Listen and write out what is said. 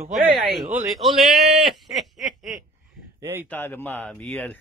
Ei, aí. Olê, olê! Eita, Maria.